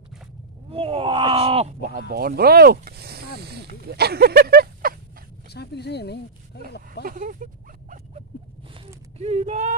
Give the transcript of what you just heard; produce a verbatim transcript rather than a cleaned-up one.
Wah, babon bro. Samping sini, kayak lepas. Gila.